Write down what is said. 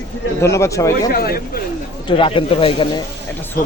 ধন্যবাদ সবাইকে। একটু রাখেন তো ভাই, এখানে একটা ছবি।